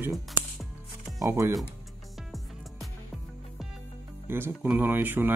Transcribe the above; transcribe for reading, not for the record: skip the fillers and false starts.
Of হৈ যাব, ঠিক আছে, কোনো ধৰণৰ ইছ্যু নাই।